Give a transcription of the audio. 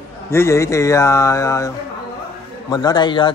Như vậy thì mình ở đây.